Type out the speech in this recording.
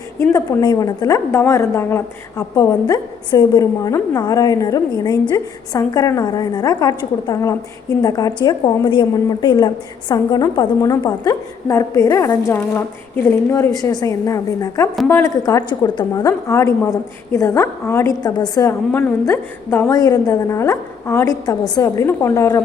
இந்த புன்னைவனத்தில் தவம் இருந்தாங்களாம். அப்போ வந்து சிவபெருமானும் நாராயணரும் இணைஞ்சு சங்கர நாராயணராக காட்சி கொடுத்தாங்களாம். இந்த காட்சியை கோமதி அம்மன் மட்டும் இல்லை, சங்கனும் பதுமனும் பார்த்து நற்பேறு அடைஞ்சாங்களாம். இதில் இன்னொரு விசேஷம் என்ன அப்படின்னாக்கா, அம்பாளுக்கு காட்சி கொடுத்த மாதம் ஆடி மாதம். இதை தான் ஆடி தபசு. அம்மன் வந்து தவம் இருந்ததுனால ஆடி தபசு அப்படின்னு கொண்டாடுறோம்.